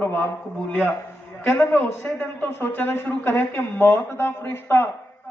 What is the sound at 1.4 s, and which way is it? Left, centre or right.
Speech, left.